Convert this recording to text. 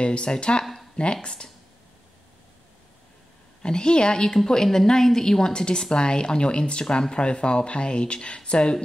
So tap next. And here you can put in the name that you want to display on your Instagram profile page. So